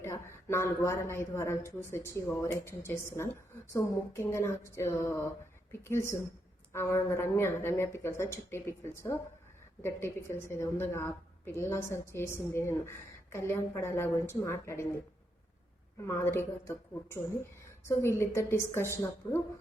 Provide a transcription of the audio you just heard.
4 వారాలు 5 వారాలు చూసి వచ్చి ఓవర్ యాక్షన్ చేస్తున్నారు. సో ముఖ్యంగా నాకు పికిల్స్, రమ్య పికిల్స్, చిట్టి పికిల్స్, గట్టి పికిల్స్ ఏదో ఉందో ఆ పిల్ల అసలు చేసింది. నేను కళ్యాణ్ పడాల గురించి మాట్లాడింది మాధురి గారితో కూర్చొని. సో వీళ్ళిద్దరు డిస్కషన్ అప్పుడు.